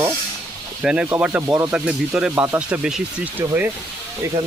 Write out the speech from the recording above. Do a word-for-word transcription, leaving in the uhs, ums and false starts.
ফ্যানের কভারটা বড় থাকলে ভিতরে বাতাসটা বেশি সৃষ্টি হয়ে এখান।